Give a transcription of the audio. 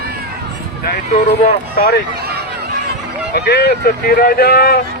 Iaitu rumah tarik. Okey, sekiranya.